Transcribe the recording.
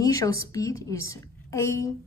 Initial speed is A.